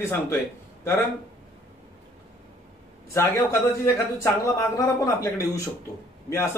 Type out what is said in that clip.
सांगतोय, कारण जाग्यावर कदाचित एखादा चांगला मागणारा पण आपल्याकडे येऊ शकतो. मी असं.